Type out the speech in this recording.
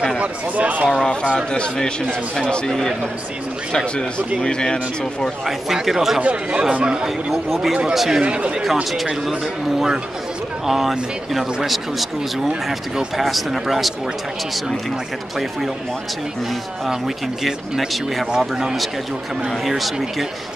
Kind of far off odd destinations in Tennessee and Texas and Louisiana and so forth? I think it'll help. We'll be able to concentrate a little bit more on, the West Coast schools. We won't have to go past the Nebraska or Texas or anything like that to play if we don't want to. We can get, next year we have Auburn on the schedule coming in here, so we get